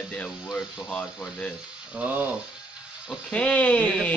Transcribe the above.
They have worked so hard for this. Oh, okay.